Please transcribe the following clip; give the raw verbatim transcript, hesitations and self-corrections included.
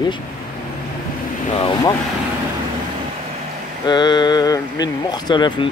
ها هما من مختلف.